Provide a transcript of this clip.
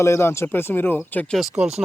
లేదా అని చెప్పేసి మీరు చెక్ చేసుకోవాల్సిన.